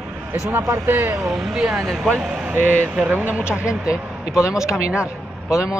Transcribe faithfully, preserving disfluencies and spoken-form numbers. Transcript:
Es una parte o un día en el cual eh, se reúne mucha gente y podemos caminar, podemos.